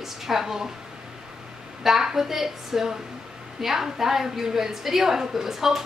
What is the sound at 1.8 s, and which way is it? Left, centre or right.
A woman's voice, centre.